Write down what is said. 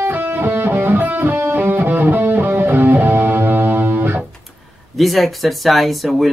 This exercise will